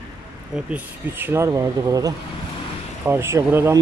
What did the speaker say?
Evet, bir çınar vardı burada. Karşıya buradan.